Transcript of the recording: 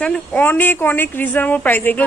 অনেক অনেক reasonable price এগুলো।